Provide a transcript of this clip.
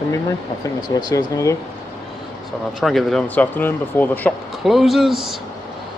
From memory, I think that's what I said I was going to do. So I'm going to try and get that done this afternoon before the shop closes.